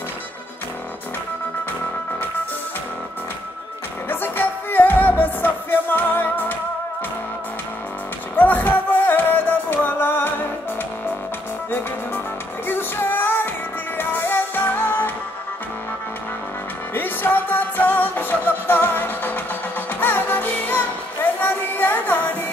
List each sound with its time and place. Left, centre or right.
4.1 s music: left
8.4 s music: left
12.6 s music: left
16.9 s music: left